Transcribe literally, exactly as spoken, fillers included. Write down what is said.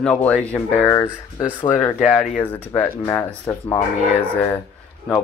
Noble Asian Bears. This litter, daddy is a Tibetan Mastiff, mommy is a Noble.